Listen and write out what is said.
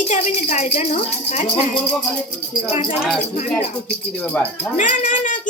যাবে না গায়ে জানো? হ্যাঁ, শুধু একটু ঠিকই দেবে বাস। না না না।